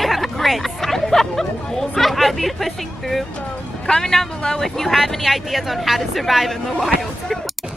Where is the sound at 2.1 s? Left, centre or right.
Centre.